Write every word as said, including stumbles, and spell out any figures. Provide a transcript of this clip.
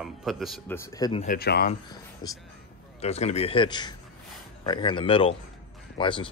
Um, put this, this hidden hitch on. This, there's gonna be a hitch right here in the middle. License